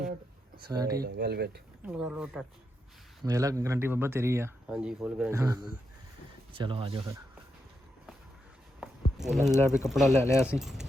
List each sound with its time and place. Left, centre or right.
0.5 s speech: centre
1.0 s speech: right
1.8 s speech: centre
8.8 s a sound: centre
9.8 s speech: centre